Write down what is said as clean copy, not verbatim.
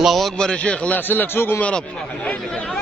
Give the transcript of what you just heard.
الله أكبر يا شيخ، الله يحسن لك سوقهم يا رب.